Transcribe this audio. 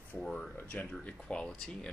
For gender equality.